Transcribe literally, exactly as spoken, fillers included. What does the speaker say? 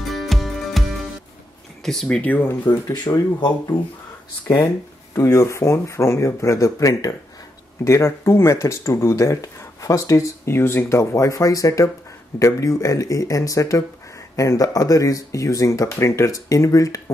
In this video I'm going to show you how to scan to your phone from your Brother printer. There are two methods to do that. First is using the Wi-Fi setup, W L A N setup, and the other is using the printer's inbuilt.